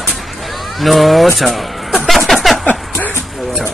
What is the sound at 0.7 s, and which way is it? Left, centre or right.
Speech, centre.